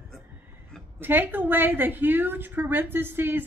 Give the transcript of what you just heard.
Take away the huge parentheses.